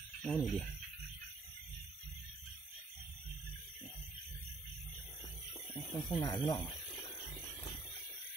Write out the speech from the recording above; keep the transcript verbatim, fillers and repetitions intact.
โอ้นี่ดิ ข้างหน้าพี่น้อง